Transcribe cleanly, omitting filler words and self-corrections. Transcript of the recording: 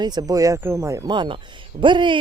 Бо я кажу мамі: "Мама, бери".